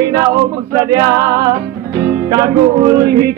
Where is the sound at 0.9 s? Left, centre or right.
Right.